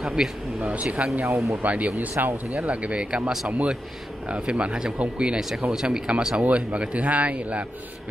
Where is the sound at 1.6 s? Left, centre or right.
Right.